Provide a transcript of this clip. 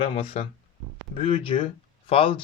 Aramasın. Büyücü, falcı.